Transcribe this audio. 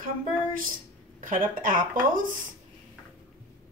Cucumbers, cut up apples.